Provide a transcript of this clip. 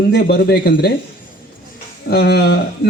ಮುಂದೆ ಬರಬೇಕಂದ್ರೆ.